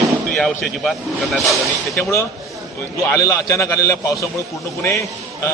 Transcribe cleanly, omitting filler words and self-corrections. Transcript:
परंतु यावर्षी अजिबात करण्यात आलं नाही. त्याच्यामुळं जो आलेला अचानक आलेल्या पावसामुळे पूर्णपणे.